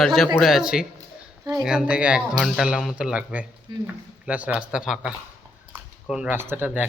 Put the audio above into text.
মির্জাপুরে আছি, এখান থেকে 1 ঘন্টা মতো লাগবে, প্লাস রাস্তা ফাঁকা। কোন রাস্তাটা দেখ।